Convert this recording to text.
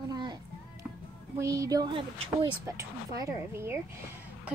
We don't have a choice but to invite her every year.